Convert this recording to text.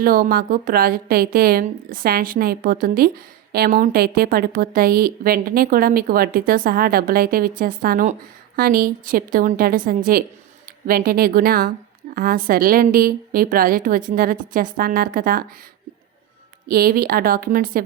లో మాకు ప్రాజెక్ట్ అయితే శాంక్షన్ అయిపోతుంది, అమౌంట్ అయితే పడిపోతాయి, వెంటనే కూడా మీకు వడ్డీతో సహా డబ్బులు అయితే ఇచ్చేస్తాను అని చెప్తూ ఉంటాడు సంజయ్. వెంటనే గుణ, సర్లేండి, మీ ప్రాజెక్ట్ వచ్చిన తర్వాత ఇచ్చేస్తా అన్నారు కదా, ఏవి ఆ డాక్యుమెంట్స్?